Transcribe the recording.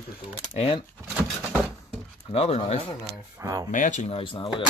And another knife. Another knife. Wow. Matching knives now. Look at